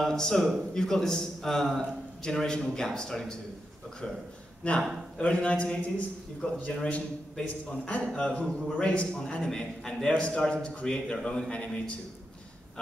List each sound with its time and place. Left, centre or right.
0.0 s a man's voice: centre
4.6 s a man's voice: left